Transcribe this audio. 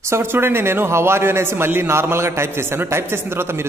So ఇక్కడ చూడండి, నేను how are you అనేసి మళ్ళీ నార్మల్ గా టైప్ చేశాను. టైప్ చేసిన తర్వాత మీరు